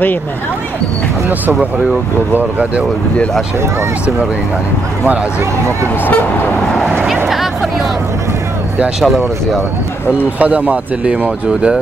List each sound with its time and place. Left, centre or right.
2.3 s speech: right
9.0 s speech: centre
10.4 s speech: right